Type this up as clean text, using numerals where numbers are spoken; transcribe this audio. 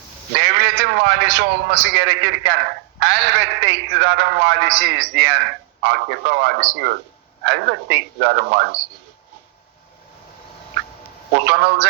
Devletin Valisi olması gerekirken elbette iktidarın valisiyiz diyen AKP Valisi gördük. Elbette iktidarın valisiyiz. Utanılacak.